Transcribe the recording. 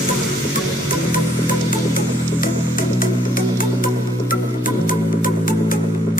(no speech)